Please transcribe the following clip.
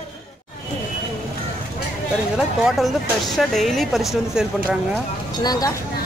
பாருங்க, இதெல்லாம் தோட்டத்துலேருந்து ஃப்ரெஷ்ஷாக டெய்லி பறிச்சுட்டு வந்து சேல் பண்ணுறாங்க. என்னங்கா?